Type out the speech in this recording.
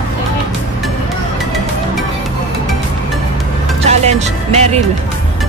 Challenge, Meryl.